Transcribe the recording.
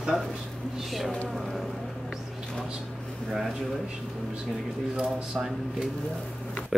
Others? Awesome. Congratulations. I'm just going to get these all signed and dated up.